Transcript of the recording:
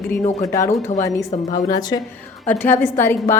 ડિગ્રીનો ઘટાડો થવાની સંભાવના છે. 28 તારીખ બાદ.